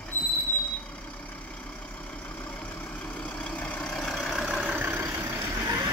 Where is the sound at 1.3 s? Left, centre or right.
Centre.